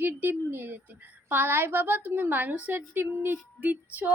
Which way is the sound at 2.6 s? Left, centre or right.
Right.